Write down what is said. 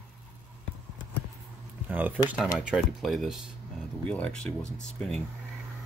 Now, the first time I tried to play this, the wheel actually wasn't spinning.